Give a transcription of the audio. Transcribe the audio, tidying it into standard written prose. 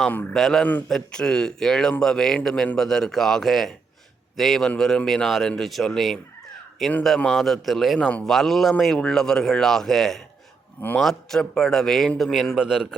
நாம் பலன் பெற்று எழும்ப வேண்டும் என்பதற்காக தேவன் விரும்பினார் என்று சொல்லி, இந்த மாதத்திலே நாம் வல்லமை உள்ளவர்களாக மாற்றப்பட வேண்டும் என்பதற்காக.